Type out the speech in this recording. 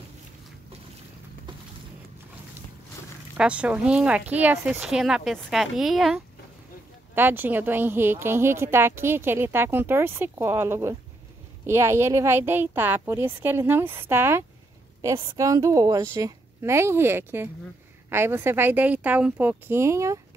Cachorrinho aqui assistindo a pescaria. Tadinho do Henrique. Henrique tá aqui, que ele tá com torcicólogo. E aí ele vai deitar, por isso que ele não está pescando hoje. Né, Henrique? Uhum. Aí você vai deitar um pouquinho.